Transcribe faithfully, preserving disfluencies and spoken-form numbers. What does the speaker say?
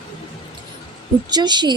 উচ্চশী।